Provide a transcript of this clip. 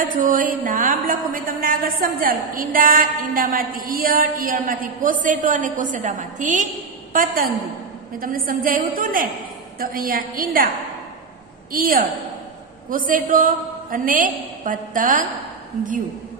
જોઈ નામ લખો. મેં તમને આગળ સમજાવ્યું. ઈંડા, ઈંડામાંથી ઈયળ, ઈયળમાંથી કોસેટો અને કોસેટામાંથી પતંગિયું. મેં તમને સમજાવ્યું હતું ને? તો અહીંયા ઈંડા, ઈયળ, કોસેટો અને પતંગિયું.